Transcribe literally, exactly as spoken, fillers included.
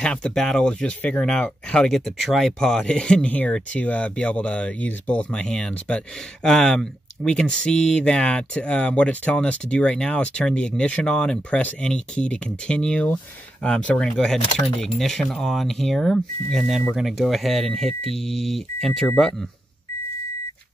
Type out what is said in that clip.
Half the battle is just figuring out how to get the tripod in here to uh, be able to use both my hands. But um, we can see that um, what it's telling us to do right now is turn the ignition on and press any key to continue. Um, so we're gonna go ahead and turn the ignition on here, and then we're gonna go ahead and hit the enter button.